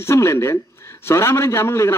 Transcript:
Lenden Soramren jamang ligna.